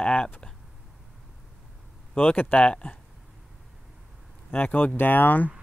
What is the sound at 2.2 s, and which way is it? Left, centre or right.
Speech, left.